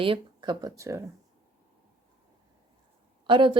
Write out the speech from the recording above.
Kapatıyorum. Arada